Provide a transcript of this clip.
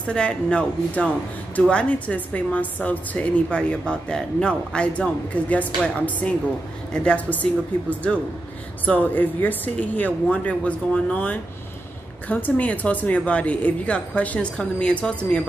To that? No, we don't. Do I need to explain myself to anybody about that? No, I don't, because guess what? I'm single, and that's what single people do. So if you're sitting here wondering what's going on, come to me and talk to me about it. If you got questions, come to me and talk to me about